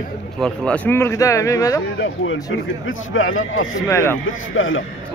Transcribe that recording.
تبارك الله. اش من مرقده العميم هذا؟ زيد أخويا البرقد بالسبعله الأصل. سبعلة. بالسبعله.